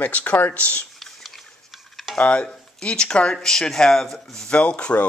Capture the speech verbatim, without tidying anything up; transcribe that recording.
X carts. Uh, each cart should have Velcro.